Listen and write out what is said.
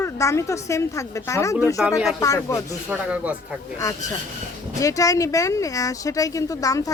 দামই তো সেম থাকবে, তাই না? 200 টাকা পার গজ। 200 টাকা গজ থাকবে। আচ্ছা, যেটাই নেবেন সেটাই কিন্তু দাম।